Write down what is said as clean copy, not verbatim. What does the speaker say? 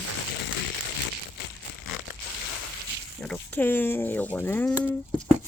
요렇게 요거는.